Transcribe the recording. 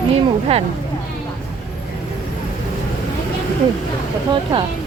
มีหมูแผ่น อุ๊ยขอโทษค่ะ